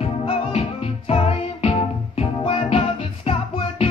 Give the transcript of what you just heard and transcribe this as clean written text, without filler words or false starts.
Over time, where does it stop? Where do